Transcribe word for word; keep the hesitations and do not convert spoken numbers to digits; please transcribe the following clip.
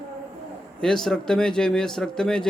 ఏసు రక్తమే జయం, ఏసు రక్తమే జయం.